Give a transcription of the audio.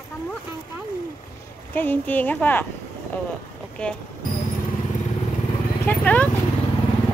Con muốn ăn cá gì? Cá viên chiên á phải không? Ừ, ok. Khát nước.